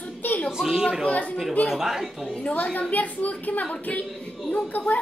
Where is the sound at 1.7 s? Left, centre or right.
Centre.